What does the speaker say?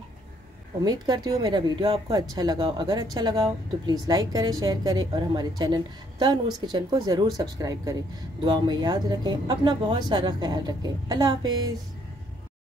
उम्मीद करती हूँ मेरा वीडियो आपको अच्छा लगा हो। अगर अच्छा लगा हो तो प्लीज़ लाइक करें, शेयर करें और हमारे channel the Noor's kitchen को ज़रूर सब्सक्राइब करें। दुआओं में याद रखें, अपना बहुत सारा ख्याल रखें। अल्लाह हाफिज़।